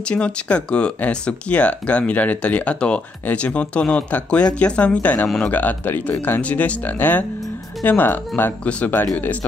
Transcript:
の近く、すき家が見られたり、あと、地元のたこ焼き屋さんみたいなものがあったりという感じでしたね。で、まあ、マックスバリューですと。